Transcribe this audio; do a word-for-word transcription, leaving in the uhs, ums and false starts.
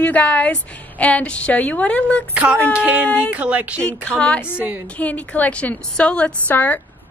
You guys and show you what it looks Cotton like. Candy collection The coming cotton soon. Candy collection. So let's start.